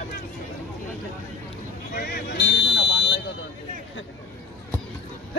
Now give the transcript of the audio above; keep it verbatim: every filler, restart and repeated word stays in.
ইংলিশে না বাংলায় কথা হচ্ছে।